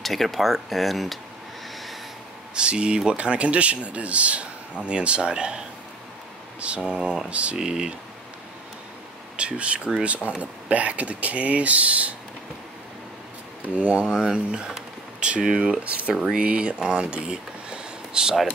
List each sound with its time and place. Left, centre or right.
0.0 s speech: centre
2.5 s speech: centre
6.8 s speech: centre
7.5 s speech: centre
9.4 s speech: right
13.7 s speech: right